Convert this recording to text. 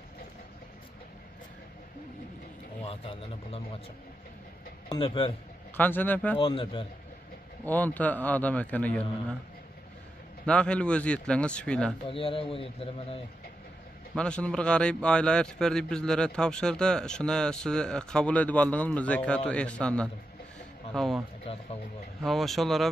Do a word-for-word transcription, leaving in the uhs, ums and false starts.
O atanlarına bulam kaçık. on nefer. Kança nefer? on nefer. on ta adam ekeni gelmen ha. Nahil vaziyetleriniz filan. Bolýar vaziyetleri mana. Mana şunu bir garip aile ertip berdi bizlere tabşırdı. Şunu siz kabul edip aldınız mı zekat ve ihsandan? Hava. Zekat kabul boldy. Hava şolara.